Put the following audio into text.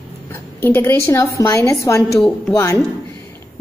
Integration of minus 1 to 1.